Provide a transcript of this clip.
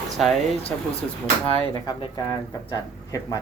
ใช้แชมพูสูตรสมุนไพรนะครับในการกำจัดเห็บหมัด